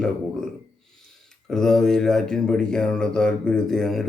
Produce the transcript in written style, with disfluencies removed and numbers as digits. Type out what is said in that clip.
കൂടുതലും. കർത്താവെ, ലാറ്റിൻ പഠിക്കാനുള്ള താല്പര്യത്തെ അങ്ങ്.